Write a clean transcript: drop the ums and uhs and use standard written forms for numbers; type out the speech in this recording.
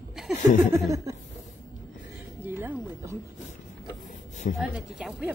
Dì lớn hơn 10 tuổi. Ơi là chị chào quý.